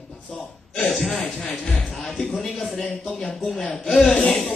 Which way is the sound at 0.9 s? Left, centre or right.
Centre.